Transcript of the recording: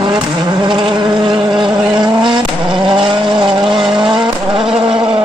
(no speech)